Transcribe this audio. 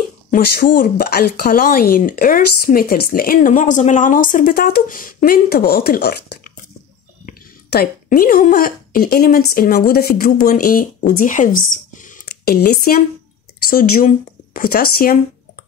مشهور ب alkaline earth metals لأن معظم العناصر بتاعته من طبقات الأرض. طيب مين هما ال elements الموجودة في group 1A؟ ودي حفظ: الليثيوم، صوديوم، بوتاسيوم.